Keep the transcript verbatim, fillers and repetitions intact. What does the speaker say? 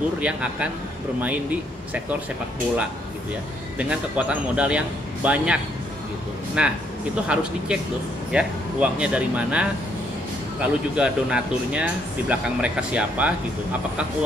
Yang akan bermain di sektor sepak bola gitu ya, dengan kekuatan modal yang banyak gitu. Nah, itu harus dicek tuh ya, uangnya dari mana, lalu juga donaturnya di belakang mereka siapa gitu. Apakah